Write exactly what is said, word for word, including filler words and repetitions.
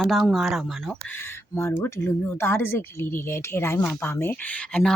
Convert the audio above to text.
ကိုးသောင်းငါးထောင်ပါနော်။အမတို့ဒီလိုမျိုးအသားတံဆိပ်ကလေးတွေလည်းထည့်တိုင်းမှာပါမယ်။အနာ